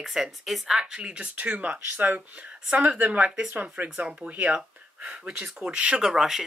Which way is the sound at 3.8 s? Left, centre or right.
Right.